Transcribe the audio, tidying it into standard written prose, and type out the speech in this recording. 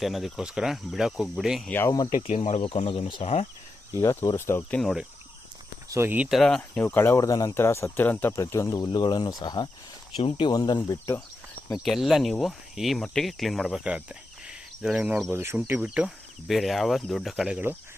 ಅನ್ನೋದಕ್ಕೋಸ್ಕರ ಬಿಡೋಕ್ಕೆ ಹೋಗ್ಬಿಡಿ. ಯಾವ ಮಟ್ಟಿಗೆ ಕ್ಲೀನ್ ಮಾಡಬೇಕು ಅನ್ನೋದನ್ನು ಸಹ ಈಗ ತೋರಿಸ್ತಾ ಹೋಗ್ತೀನಿ ನೋಡಿ. ಸೊ ಈ ಥರ ನೀವು ಕಳೆ ಹೊಡೆದ ನಂತರ ಸತ್ತಿರೋಂಥ ಪ್ರತಿಯೊಂದು ಹುಲ್ಲುಗಳನ್ನು ಸಹ ಶುಂಠಿ ಒಂದನ್ನು ಬಿಟ್ಟು ಮಿಕ್ಕೆಲ್ಲ ನೀವು ಈ ಮಟ್ಟಿಗೆ ಕ್ಲೀನ್ ಮಾಡಬೇಕಾಗತ್ತೆ. ಇದರಲ್ಲಿ ನೀವು ನೋಡ್ಬೋದು, ಶುಂಠಿ ಬಿಟ್ಟು ಬೇರೆ ಯಾವ ದೊಡ್ಡ ಕಳೆಗಳು.